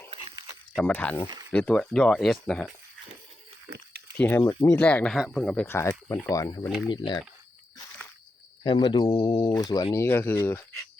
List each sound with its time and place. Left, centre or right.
0.9 s speech: centre
4.2 s speech: left
5.1 s speech: centre
5.4 s speech: centre
5.6 s speech: left
6.3 s speech: left
6.9 s speech: left
8.6 s speech: left
9.0 s speech: left
9.6 s speech: left
9.9 s speech: left